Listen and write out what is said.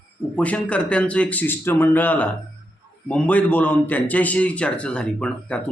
उपोषणकर्त्यांचं एक शिष्टमंडळाला मुंबईत बोलावून त्यांच्याशी चर्चा झाली, पण त्यातून.